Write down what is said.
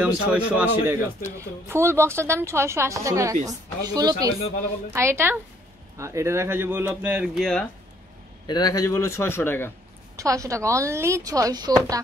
680 টাকা। ফুল বক্সটার দাম 680 টাকা রাখো, 16 পিস। আর এটা? এটা রাখা যাবে হলো আপনার গিয়া, এটা রাখা যাবে হলো 600 টাকা। 600 টাকা, অনলি 600 টাকা।